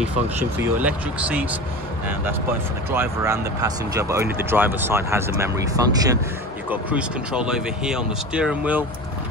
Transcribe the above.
Function for your electric seats, and that's both for the driver and the passenger, but only the driver's side has a memory function. You've got cruise control over here on the steering wheel.